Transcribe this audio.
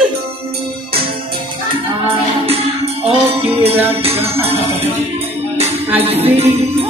Okay lang. Agsi.